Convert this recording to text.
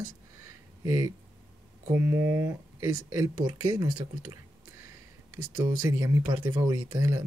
Cómo es el porqué de nuestra cultura. Esto sería mi parte favorita de la,